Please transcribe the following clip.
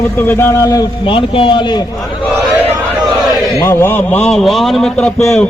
ప్రభుత్వ విధానాలు మానుకోవాలి. మా వాహన మిత్ర.